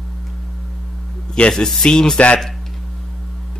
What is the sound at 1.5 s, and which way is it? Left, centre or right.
Speech, centre.